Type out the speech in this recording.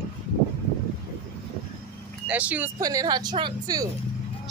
That she was putting in her trunk too.